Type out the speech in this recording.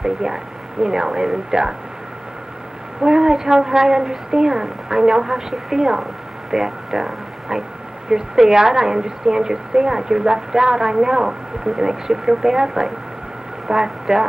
Yet, you know, and, well, I tell her I understand. I know how she feels, that you're sad, I understand you're sad, you're left out, I know. It makes you feel badly. But